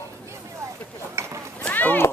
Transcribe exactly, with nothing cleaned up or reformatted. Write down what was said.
Oh.